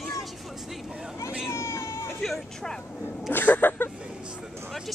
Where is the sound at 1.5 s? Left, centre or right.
Left.